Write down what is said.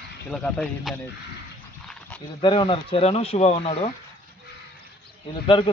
వీళ్ళ కథ ఏందనేది. వీళ్ళిద్దరే ఉన్నారు, చరణ్ శివ ఉన్నాడు. వీళ్ళిద్దరికి.